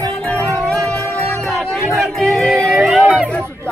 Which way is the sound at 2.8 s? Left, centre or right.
Centre.